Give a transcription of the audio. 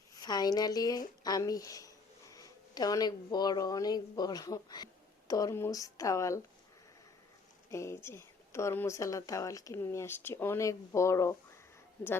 Finally আমি এটা অনেক বড়, অনেক বড় তরমুজ তাওয়াল, এই যে তরমুজওয়ালা তাওয়াল কিনে নিয়ে আসছি, অনেক বড়। যা।